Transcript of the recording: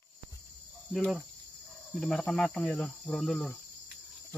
Ini lur, ini dimasakan matang ya lur, brondol lur.